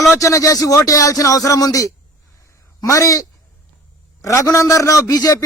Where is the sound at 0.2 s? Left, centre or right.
Left.